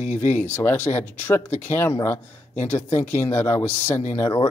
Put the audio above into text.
So I actually had to trick the camera into thinking that I was sending that